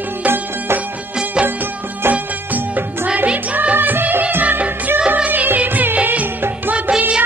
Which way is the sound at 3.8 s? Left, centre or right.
Right.